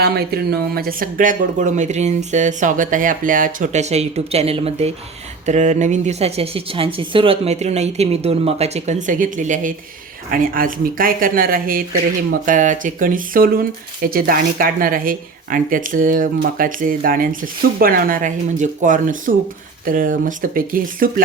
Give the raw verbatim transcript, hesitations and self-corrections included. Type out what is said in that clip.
मैत्रिणींनो, माझ्या सगळ्या गोड गोड मैत्रिणींचं स्वागत आहे आपल्या छोट्याशा यूट्यूब चॅनलमध्ये. तर नवीन दिवसाची अशी छानशी सुरुवात मैत्रिणी. इथे मी दोन मकाचे कणसं घेतलेले आहेत आणि आज मी काय करणार आहे, तर हे मकाचे कणीस सोलून याचे दाणे काढणार आहे आणि त्याचं मकाचे दाण्यांचं सूप बनवणार आहे, म्हणजे कॉर्न सूप. तर मस्तपैकी हे सूप.